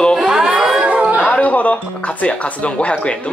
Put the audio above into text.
なるほど。カツやカツ丼500円と。